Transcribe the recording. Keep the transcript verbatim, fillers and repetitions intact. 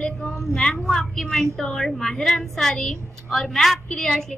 मैं हूं आपकी मेंटोर माहिरा अंसारी और मैं आपके लिए आज।